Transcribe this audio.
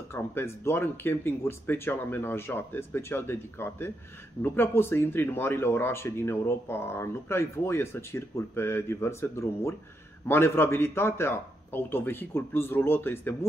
Campezi doar în campinguri special amenajate, special dedicate. Nu prea poți să intri în marile orașe din Europa, nu prea ai voie să circuli pe diverse drumuri. Manevrabilitatea autovehicul plus rulotă este mult